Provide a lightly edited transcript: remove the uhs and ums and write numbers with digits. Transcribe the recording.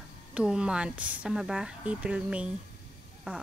2 months. Tama ba? April, May.